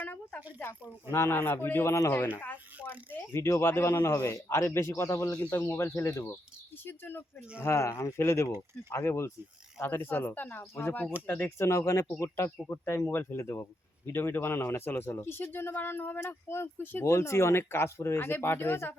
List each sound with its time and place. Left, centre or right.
0.0 s a sound: left
1.1 s speech: left
2.4 s a man's voice: left
5.5 s a man's voice: left
6.8 s a man's voice: left